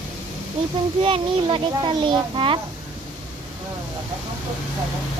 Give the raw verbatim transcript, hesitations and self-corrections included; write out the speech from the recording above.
นี่เพื่อนๆนี่รถเอ็กซเรย์ครับ